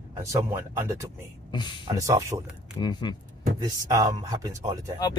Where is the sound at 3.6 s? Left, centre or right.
Centre.